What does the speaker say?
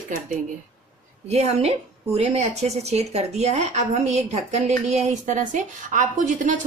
कर देंगे। ये हमने पूरे में अच्छे से छेद कर दिया है। अब हम एक ढक्कन ले लिए हैं इस तरह से। आपको जितना